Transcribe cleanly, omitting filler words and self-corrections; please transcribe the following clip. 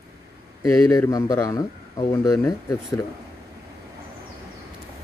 എയിലെ ഒരു മെമ്പറാണ്, അതുകൊണ്ട് തന്നെ എപ്സിലോൺ.